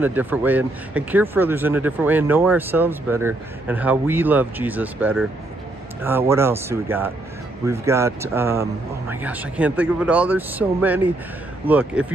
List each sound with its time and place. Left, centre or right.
0.0 s speech: centre